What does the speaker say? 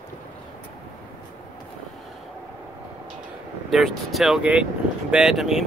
There's the tailgate bed,